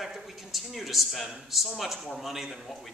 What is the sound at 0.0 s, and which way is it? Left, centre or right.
A man's voice, centre.